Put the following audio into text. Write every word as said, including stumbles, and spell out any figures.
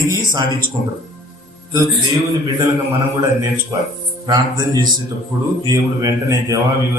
సాధించుకుంటారు. So దేవుని బిడ్డలుగా మనం కూడా అది నేర్చుకోవాలి. ప్రార్థన చేసేటప్పుడు దేవుడు వెంటనే జవాబు.